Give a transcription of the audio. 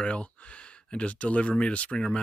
Trail and just deliver me to Springer Mountain.